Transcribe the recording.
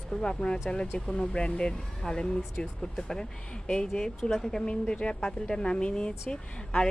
করবো। আপনারা চাইলে যে কোনো ব্র্যান্ডের হালিম মিক্সড ইউজ করতে পারেন। এই যে চুলা থেকে আমি এটা পাতিলটা নামিয়ে নিয়েছি। আর